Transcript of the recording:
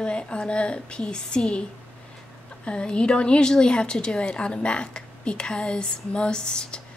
It on a PC. You don't usually have to do it on a Mac because most